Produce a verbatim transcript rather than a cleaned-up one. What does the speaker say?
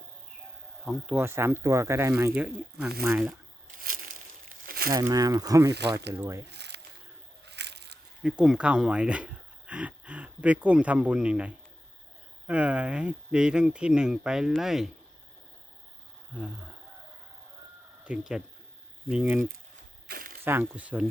สองตัวสามตัวก็ได้มาเยอะมากมายละ ได้มามันก็ไม่พอจะรวย ไม่กุ้มข้าวหวยเลย ไปกุ้มทำบุญอย่างไร เออดีทั้งที่หนึ่งไปเลย ถึงจะ มีเงิน สร้างกุศล